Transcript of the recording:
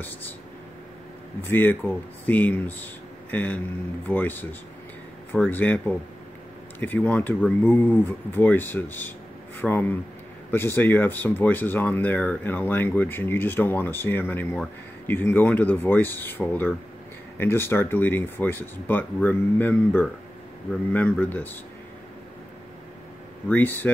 Vehicle themes and voices. For example, if you want to remove voices from, let's just say you have some voices on there in a language and you just don't want to see them anymore, you can go into the voices folder and just start deleting voices. But remember this. Reset.